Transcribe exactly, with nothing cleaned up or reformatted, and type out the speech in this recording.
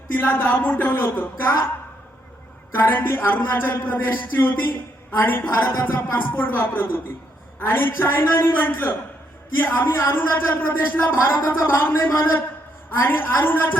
तिला दाबून ठेवलं होतं. का? कारण ती अरुणाचल प्रदेशची होती आणि भारताचा पासपोर्ट वापरत होती. आणि चायनाने म्हटलं की आम्ही अरुणाचल प्रदेशला भारताचा भाग नाही मानत आणि अरुणाचल.